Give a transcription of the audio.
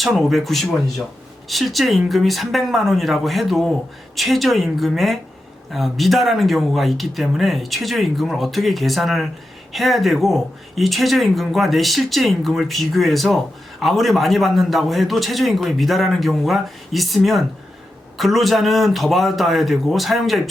1,590원이죠. 실제 임금이 300만 원이라고 해도 최저임금에 미달하는 경우가 있기 때문에 최저임금을 어떻게 계산을 해야 되고, 이 최저임금과 내 실제 임금을 비교해서 아무리 많이 받는다고 해도 최저임금에 미달하는 경우가 있으면 근로자는 더 받아야 되고 사용자